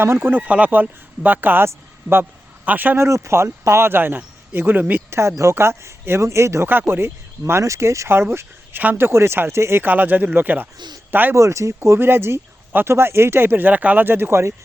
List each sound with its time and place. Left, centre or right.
0.0 s speech: right
0.4 s speech: right
2.6 s speech: right
3.0 s speech: right
5.4 s speech: right
6.7 s speech: right
7.6 s speech: right
9.8 s speech: right
11.3 s speech: right